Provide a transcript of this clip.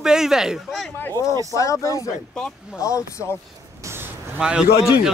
Bem, velho. Ô, parabéns, velho. Top, mano. Alto salto. Mas Bigodinho.